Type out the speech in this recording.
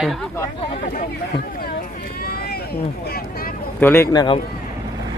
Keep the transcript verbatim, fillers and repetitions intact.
ตัวเล็กนะครับ